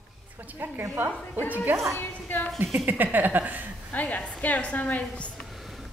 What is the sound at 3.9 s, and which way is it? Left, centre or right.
A woman's voice, left.